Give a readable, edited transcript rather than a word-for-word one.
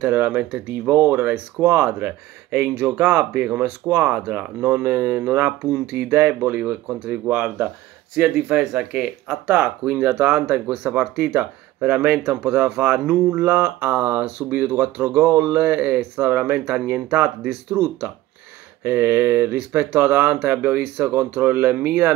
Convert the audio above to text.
Veramente divora le squadre, è ingiocabile come squadra, non ha punti deboli per quanto riguarda sia difesa che attacco, quindi l'Atalanta in questa partita veramente non poteva fare nulla, ha subito 4 gol, è stata veramente annientata, distrutta. Rispetto all'Atalanta che abbiamo visto contro il Milan.